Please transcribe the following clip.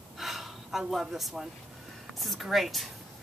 I love this one. This is great.